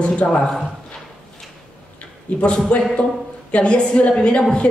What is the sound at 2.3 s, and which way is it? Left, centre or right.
A woman's voice, left.